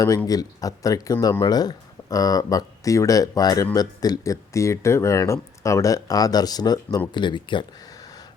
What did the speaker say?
എങ്കിൽ അത്രയ്ക്കും നമ്മൾ ഭക്തിയുടെ പാരമ്യത്തിൽ എത്തിയിട്ട് വേണം അവിടെ ആ ദർശനം നമുക്ക് ലഭിക്കാൻ.